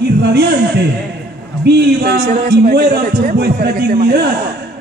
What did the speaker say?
Y radiante. Vivan y mueran por vuestra dignidad.